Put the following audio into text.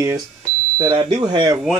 Is that I do have one.